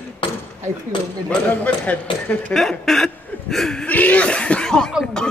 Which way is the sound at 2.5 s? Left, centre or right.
Centre.